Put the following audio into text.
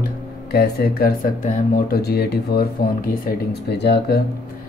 कैसे कर सकते हैं Moto G84 phone की सेटिंग्स पे जाकर।